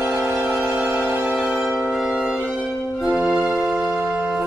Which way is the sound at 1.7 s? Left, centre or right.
Centre.